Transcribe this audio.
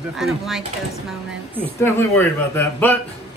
I don't like those moments. I was definitely worried about that, but